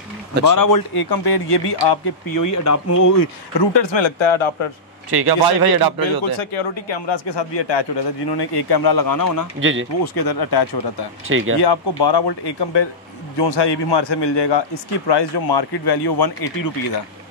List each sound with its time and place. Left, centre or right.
0.5 s speech: left
3.7 s speech: left
5.1 s speech: right
6.5 s speech: left
9.6 s speech: right
10.0 s speech: left
11.2 s speech: right
11.6 s speech: left